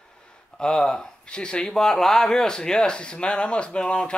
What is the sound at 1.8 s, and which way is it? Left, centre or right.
Speech, centre.